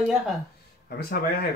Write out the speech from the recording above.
Yaha. Ami sabai hai.